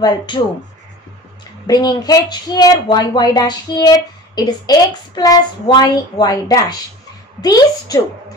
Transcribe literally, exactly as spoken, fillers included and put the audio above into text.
To. Bringing h here, y y dash here, it is x plus y y dash. These two.